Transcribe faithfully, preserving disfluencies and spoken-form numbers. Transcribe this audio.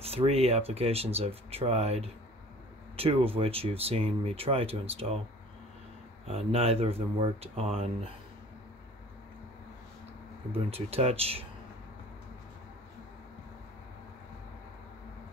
Three applications I've tried, two of which you've seen me try to install. Uh, neither of them worked on Ubuntu Touch.